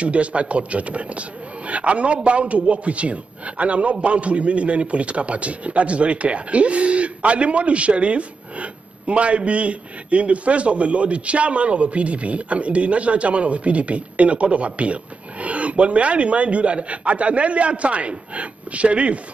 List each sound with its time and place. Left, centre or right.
0.0 s a man's voice: right